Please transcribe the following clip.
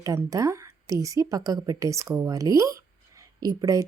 అంతా తీసి పక్కకు పెట్టేసుకోవాలి. ఇప్పుడైతే.